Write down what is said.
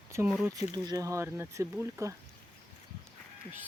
В цьому році дуже гарна цибулька. Ось.